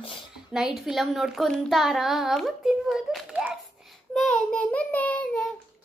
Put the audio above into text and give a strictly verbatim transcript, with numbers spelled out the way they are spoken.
Night film ನೋಡ್ಕೊಂತ ಆರಾಮಾಗಿ ತಿನ್ಬೋದು. ಎಸ್. ನೇ ನೇ ನೇ ನೇ.